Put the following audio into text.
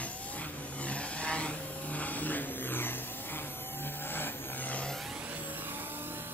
(no speech)